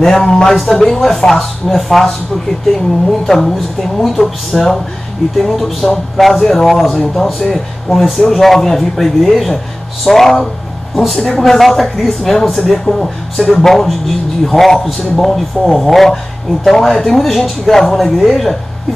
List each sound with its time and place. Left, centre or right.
0.2 s speech: centre